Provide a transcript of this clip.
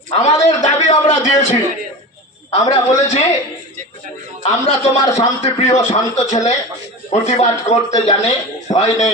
আমাদের দাবি আমরা দিয়েছি, আমরা বলেছি আমরা তোমার শান্তিপ্রিয় শান্ত ছেলে, প্রতিবাদ করতে জানে, ভয় নেই।